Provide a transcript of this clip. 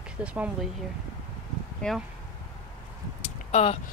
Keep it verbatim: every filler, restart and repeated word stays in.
This bumblebee here. You know? Uh.